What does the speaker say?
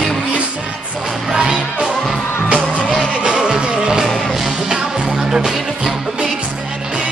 You shine so bright, oh yeah, yeah, yeah. And I was wondering if you maybe spend a little.